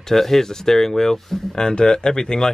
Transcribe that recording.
Here's the steering wheel and everything like